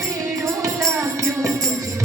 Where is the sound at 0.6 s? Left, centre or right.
Right.